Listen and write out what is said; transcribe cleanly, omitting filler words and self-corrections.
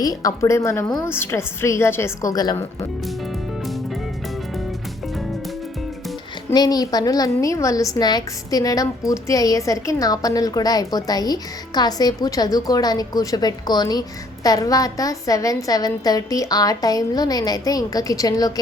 అప్పుడే మనము స్ట్రెస్ ఫ్రీగా చేసుకోగలము. నేను ఈ పనులన్నీ వాళ్ళు స్నాక్స్ తినడం పూర్తి అయ్యేసరికి నా పనులు కూడా అయిపోతాయి. కాసేపు చదువుకోవడానికి కూర్చోబెట్టుకొని తర్వాత 7, 7:30 ఆ టైంలో నేనైతే ఇంకా కిచెన్లోకి.